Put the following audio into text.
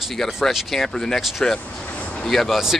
So you got a fresh camper the next trip. You have a city.